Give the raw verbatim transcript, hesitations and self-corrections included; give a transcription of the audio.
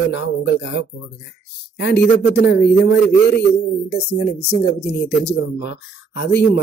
நான் உங்களுக்காக போடுவேன். அண்ட் இதை பற்றின இதே மாதிரி வேறு எதுவும் இன்ட்ரெஸ்டிங்கான விஷயங்களை பற்றி நீங்கள் தெரிஞ்சுக்கணுமா, அதையும்.